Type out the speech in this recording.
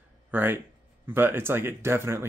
Right? But it's like it definitely